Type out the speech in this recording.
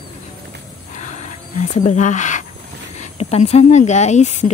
Nah, sebelah depan sana guys,